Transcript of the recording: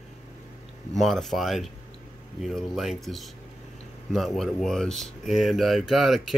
Modified, you know, the length is not what it was. And I've got a